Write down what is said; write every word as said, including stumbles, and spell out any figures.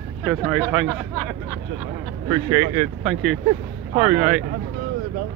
Cheers, mate. Thanks. Appreciate it. Thank you. Sorry, mate.